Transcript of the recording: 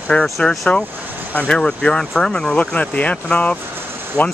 Paris Air Show. I'm here with Bjorn Ferm and we're looking at the Antonov.